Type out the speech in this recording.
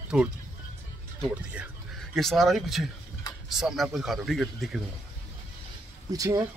तोड़ दिया। ये सारा ही पीछे सब मैं आपको दिखाता हूँ, ठीक है, दिखे दूँगा पीछे है।